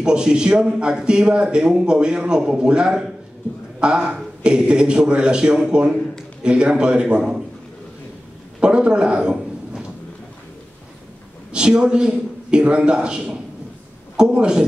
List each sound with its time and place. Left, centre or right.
0.0 s a man's voice: centre
8.5 s a sound: right
11.5 s a man's voice: centre